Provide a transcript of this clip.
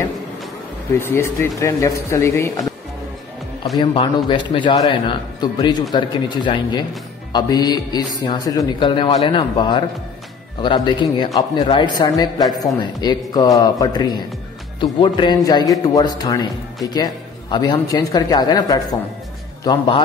फिर CST train left चली गई। अभी हम भांडुप वेस्ट में जा रहे हैं ना, तो ब्रिज उतर के नीचे जाएंगे। अभी इस यहाँ से जो निकलने वाले हैं ना बाहर, अगर आप देखेंगे अपने राइट साइड में एक प्लेटफॉर्म है, एक पटरी है, तो वो ट्रेन जाएगी टुवर्ड्स थाने, ठीक है। अभी हम चेंज करके आ गए ना प्लेटफॉर्म, तो हम बाहर।